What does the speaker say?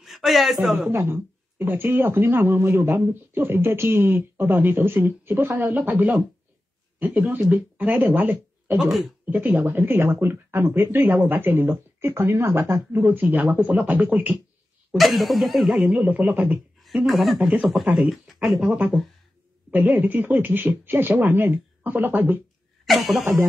Ó yẹ ẹ sọ̀rọ̀. Kúgbà náà, ìgbà tí ọ̀kan nínú àwọn ọmọ Yorùbá tí ò fẹ́ jẹ́ kí ọba Ọọ̀ni Ifẹ̀ ó sinmi, ṣe bó fara ọlọ́pàá gbé lọ́hùn, ebi wọ́n fi gbé ara ẹ̀ dẹ̀ wálẹ̀. Ẹ jọ̀ọ́, ẹ jẹ́ kí ìyá wa, ẹni kí ìyá wa kó a mọ̀ pé tó ìyá wa ò bá tẹ̀lé lọ, kí kan nínú àwa tá dúró ti ìyá wa kó fọlọ́pàá gbé Kóìkì. Kò jẹ́ dandan kó jẹ́ pé ìyá yẹn ni yóò lọ fọlọ́pàá gbé. Nínú àwa náà tá jẹ́ supporter rẹ̀ yìí, a lè pawọ́ papọ̀ pẹ̀lú ẹ̀rí tí Kóìkì ṣe. Ṣé ẹ̀ṣẹ̀ wà nú ẹ̀ ni? Wọ́n fọlọ́pàá gbé, wọ́n bá fọlọ́pàá gbé.